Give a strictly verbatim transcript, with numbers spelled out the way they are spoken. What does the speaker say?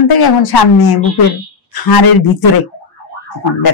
থেকে এখন সামনে বুকের হাড়ের ভিতরে এখন।